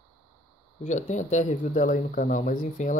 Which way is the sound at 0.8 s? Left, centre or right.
Left.